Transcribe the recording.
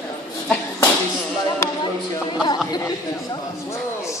Slightly closer.